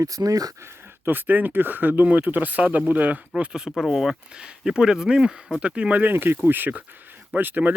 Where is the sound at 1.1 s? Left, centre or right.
Right.